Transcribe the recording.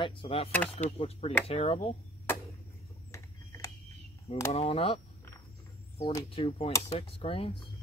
Right, so that first group looks pretty terrible. Moving on up, 42.6 grains.